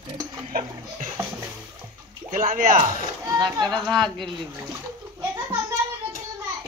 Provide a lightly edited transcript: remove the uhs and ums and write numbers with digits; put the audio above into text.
चला भैया। भाग गेली।